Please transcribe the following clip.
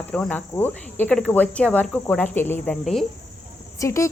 మాత్రం నాకు ఇక్కడికి వచ్చే వరకు కూడా తెలియదండి. సిటీ.